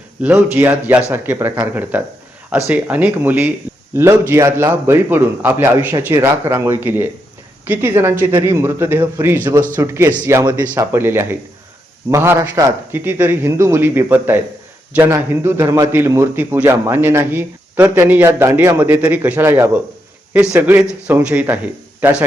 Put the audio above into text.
लव जिहाद यासारखे प्रकार घडतात. असे अनेक मुली लव जिहादला बळी पडून आपल्या आयुष्याची राख रांगोळी केली आहे. किती जणांचे तरी मृतदेह फ्रीज व सुटकेस यामध्ये सापडलेले आहेत. महाराष्ट्रात कितीतरी हिंदू मुली बेपत्ता आहेत. ज्यांना हिंदू धर्मातील मूर्तीपूजा मान्य नाही, तर त्यांनी या दांडियामध्ये तरी कशाला यावं? हे सगळेच संशयित आहे. त्यासाठी.